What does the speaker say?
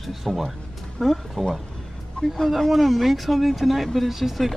For what? Huh? For what? Because I want to make something tonight, but it's just like